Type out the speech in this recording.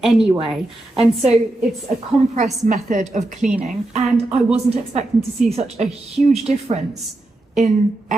anyway. And so it's a compress method of cleaning. And I wasn't expecting to see such a huge difference in